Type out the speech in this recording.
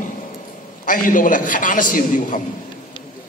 Ahilou le khat a nasem diu ham?